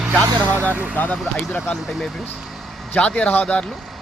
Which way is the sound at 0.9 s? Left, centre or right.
Left.